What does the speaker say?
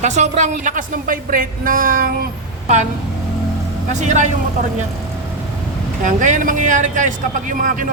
Sa sobrang lakas ng vibrate ng pan, nasira yung motor niya. Yan, ganyan ang mangyayari guys kapag yung mga